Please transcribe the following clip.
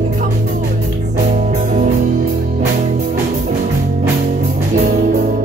Come forwards.